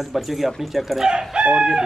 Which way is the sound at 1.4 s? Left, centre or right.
Right.